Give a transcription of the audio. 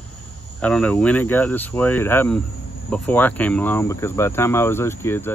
I don't know when it got this way. It happened before I came along, because by the time I was those kids,